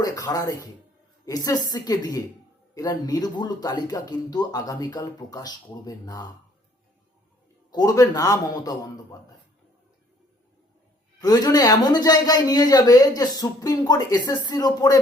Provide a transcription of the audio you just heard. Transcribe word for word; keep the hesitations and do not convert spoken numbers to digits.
খাড়া রেখে এসএসসি কে দিয়ে এরা নির্ভুল তালিকা কিন্তু আগামীকাল প্রকাশ করবে না, করবে না মমতা বন্দ্যোপাধ্যায়। প্রয়োজনে এমন জায়গায় নিয়ে যাবে যে সুপ্রিম কোর্ট এসএসসির ওপরে।